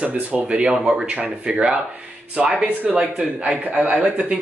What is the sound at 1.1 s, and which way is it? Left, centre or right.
Speech, right.